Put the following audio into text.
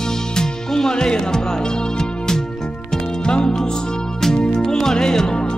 como areia na praia, tantos como areia no mar.